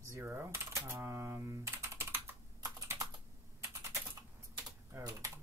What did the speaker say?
0. Oh,